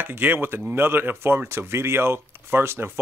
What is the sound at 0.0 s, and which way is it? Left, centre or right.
Speech, right.